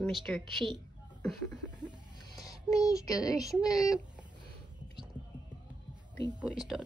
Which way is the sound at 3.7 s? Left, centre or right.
Centre.